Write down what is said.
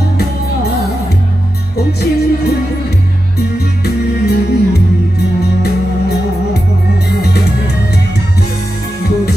我讲情开。